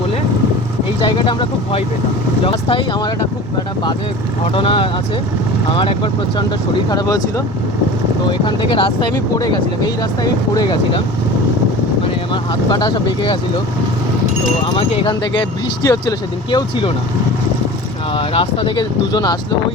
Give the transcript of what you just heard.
বলে এই জায়গাটা আমরা খুব ভয় পেতাম। রাস্তায় আমার একটা খুব একটা বাজে ঘটনা আছে। আমার একবার প্রচণ্ড শরীর খারাপ হয়েছিল, তো এখান থেকে রাস্তায় আমি পড়ে গেছিলাম, এই রাস্তায় আমি পড়ে গেছিলাম, মানে আমার হাত পাটা সব বেঁকে গেছিলো। তো আমাকে এখান থেকে, বৃষ্টি হচ্ছিলো সেদিন, কেউ ছিল না, রাস্তা থেকে দুজন আসলো ওই।